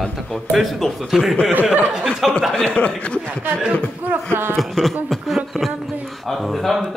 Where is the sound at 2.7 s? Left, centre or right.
Left.